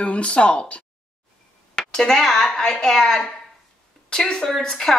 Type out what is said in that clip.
Salt. To that, I add 2/3 cup.